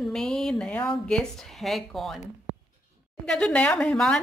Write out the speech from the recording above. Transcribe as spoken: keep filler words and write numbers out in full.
में नया गेस्ट है कौन? इनका जो नया मेहमान।